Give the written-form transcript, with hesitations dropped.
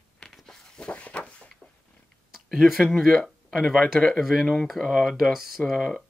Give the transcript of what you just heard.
Hier finden wir eine weitere Erwähnung, dass